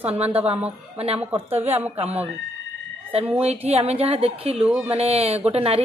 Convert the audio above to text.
ସମ୍ମାନ ଦେବା ଆମ କର୍ତ୍ତବ୍ୟ, ଆମ କାମ ବି। ସାର୍, ମୁଁ ଏଇଠି ଆମେ ଯାହା ଦେଖିଲୁ, ମାନେ ଗୋଟେ ନାରୀ।